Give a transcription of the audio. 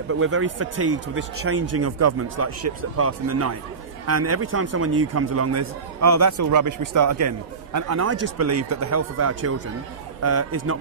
But we're very fatigued with this changing of governments like ships that pass in the night. And every time someone new comes along, there's, oh, that's all rubbish, we start again. And I just believe that the health of our children is not